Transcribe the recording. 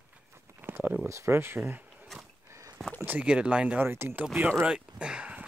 Thought it was fresher. Once I get it lined out, I think they'll be alright.